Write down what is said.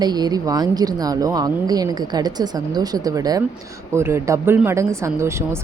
ஏறி வாங்கியிருந்தாலும் அங்கே எனக்கு கிடைச்ச சந்தோஷத்தை விட ஒரு டபுள் மடங்கு சந்தோஷம்.